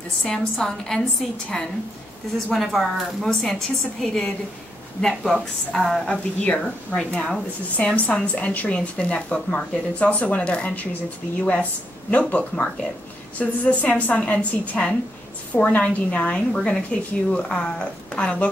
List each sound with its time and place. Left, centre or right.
0.2 s a woman's voice: centre
6.0 s speech: centre
12.1 s speech: left